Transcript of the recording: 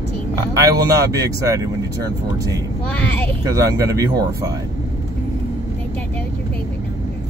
I will not be excited when you turn 14. Why? Because I'm going to be horrified. I thought that was your favorite number.